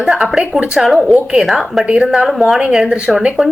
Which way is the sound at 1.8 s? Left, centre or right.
Centre.